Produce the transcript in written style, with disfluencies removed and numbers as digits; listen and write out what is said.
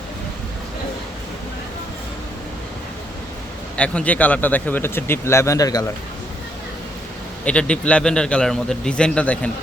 এখন যে কালারটা দেখাবো এটা হচ্ছে deep lavender colour. এটা ডিপ ল্যাভেন্ডার কালারের মধ্যে ডিজাইনটা দেখেন।